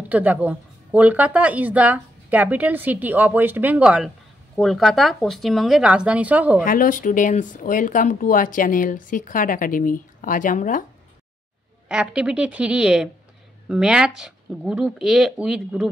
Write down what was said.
উত্তর দেখো, Kolkata is the capital city of West Bengal. Kolkata পশ্চিমবঙ্গের রাজধানী শহর। Hello students, welcome to our channel শিক্ষার একাডেমি। আজ আমরা Activity 3A, match group A with group.